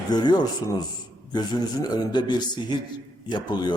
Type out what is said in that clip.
Görüyorsunuz, gözünüzün önünde bir sihir yapılıyor.